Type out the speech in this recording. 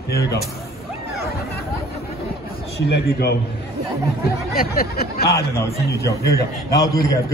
Here we go. She let you go. I don't know, it's a new joke. Here we go. Now I'll do it again.